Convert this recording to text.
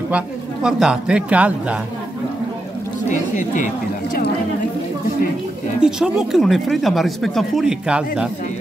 Qua, guardate, è calda. Sì, è tiepida. Diciamo che non è fredda, ma rispetto a fuori è calda.